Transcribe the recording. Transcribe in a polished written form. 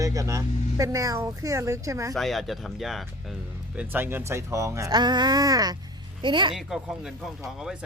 ล็กๆกันนะ เป็นแนวที่ระลึกใช่ไหม ไซอาจจะทำยากเออเป็นไซเงินไซทองอ่ะ ทีเนี้ย อันนี้ก็ข้องเงินข้องทองเอาไว้ใส่